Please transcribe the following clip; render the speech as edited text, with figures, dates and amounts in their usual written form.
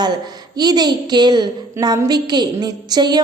இதை கேள், நம்பிக்கை நிச்சயம்.